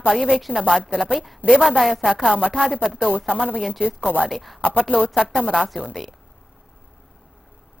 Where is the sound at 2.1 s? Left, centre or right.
Right.